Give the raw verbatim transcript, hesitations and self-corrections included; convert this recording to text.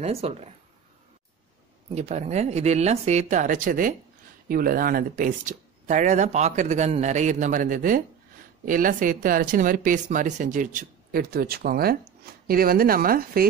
சொல்கிறேன். இங்கே பாருங்கள், இதெல்லாம் சேர்த்து அரைச்சது இவ்வளோ தான் ஆனது பேஸ்ட்டு. தழை தான் பார்க்குறதுக்கு அந்த நிறைய இருந்த மாதிரி இருந்தது. எல்லாம் சேர்த்து அரைச்சி இந்த மாதிரி பேஸ்ட் மாதிரி செஞ்சு வச்சு எடுத்து வச்சுக்கோங்க. இதை வந்து நம்ம ஃபேஸ்.